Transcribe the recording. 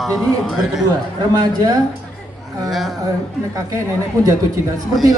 Jadi berdua remaja, kakek nenek pun jatuh cinta. Seperti